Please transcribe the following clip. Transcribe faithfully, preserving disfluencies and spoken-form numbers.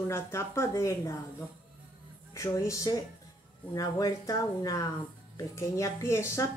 Una tapa de helado. Yo hice una vuelta, una pequeña pieza.